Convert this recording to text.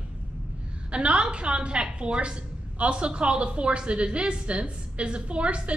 A non-contact force, also called a force at a distance, is a force that